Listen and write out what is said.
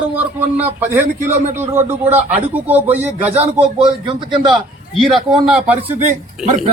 వరకు ఉన్న 15 కిలోమీటర్ల రోడ్డు కూడా అడుగుకో గొయ్యి గజానికో గుంత కింద ఈ రకం ఉన్న పరిస్థితి. మరి.